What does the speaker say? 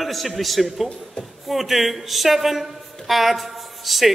Relatively simple. We'll do 7 add 6.